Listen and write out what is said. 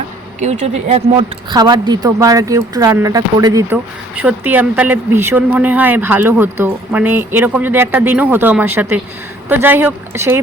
কেউ যদি এক মুঠ খাবার দিত বা কেউ একটু রান্নাটা করে দিত, সত্যি আমি তাহলে ভীষণ মনে হয় ভালো হতো। মানে এরকম যদি একটা দিনও হতো আমার সাথে। তো যাই হোক, সেই।